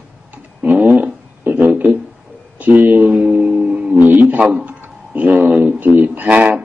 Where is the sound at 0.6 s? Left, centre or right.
Right.